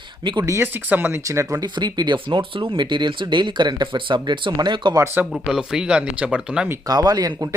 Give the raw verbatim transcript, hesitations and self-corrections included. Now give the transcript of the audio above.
మీకు డిఎస్సికి సంబంధించినటువంటి ఫ్రీ పీడిఎఫ్ నోట్స్లు, materials, daily current affairs updates మన యొక్క వాట్సాప్ గ్రూప్లలో ఫ్రీగా అందించబడుతున్నాయి. మీకు కావాలి అనుకుంటే.